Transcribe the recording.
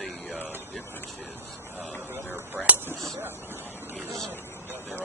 The difference is their practice is they're